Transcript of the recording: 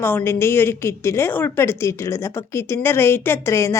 എമൗണ്ടിന്റെ ഈ ഒരു കിറ്റിൽ ഉൾപ്പെടുത്തിയിട്ടുള്ളത്. അപ്പോൾ കിറ്റിന്റെ റേറ്റ് എത്രയെന്ന്